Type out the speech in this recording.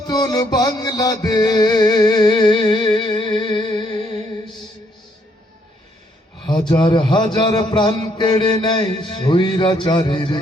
নতুন বাংলাদেশ। হাজার হাজার প্রাণ কেড়ে নেয় স্বৈরাচারীর।